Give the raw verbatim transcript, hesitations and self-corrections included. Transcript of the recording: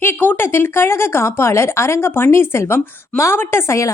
இக்கூட்டத்தில் கழக காப்பாளர் அரங்க பன்னீர்செல்வம், மாவட்ட செயலாளர்.